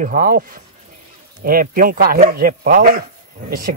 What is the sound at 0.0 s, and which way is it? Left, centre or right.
Speech, right.